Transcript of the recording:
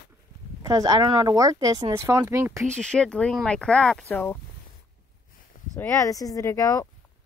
Because I don't know how to work this, and this phone's being a piece of shit, deleting my crap, so yeah, this is the dugout.